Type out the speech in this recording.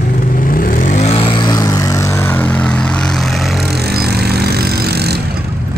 (no speech)